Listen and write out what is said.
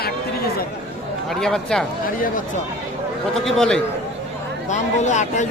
38,000। আড়িয়া বাচ্চা? আড়িয়া বাচ্চা। কত কি বলে? দাম বলে 28।